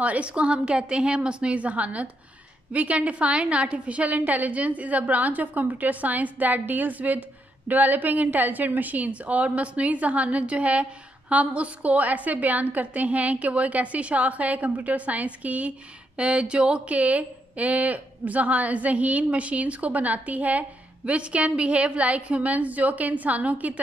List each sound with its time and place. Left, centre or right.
0.0 s speech: right